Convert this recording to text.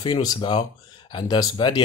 2007، عندها 7 ديال.